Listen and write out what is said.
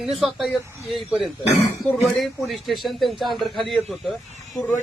त्यांनी स्वतः येईपर्यंत कुर्डुवाडी पोलीस स्टेशन त्यांच्या अंडरखाली येत होतं. कुर्डुवाडी.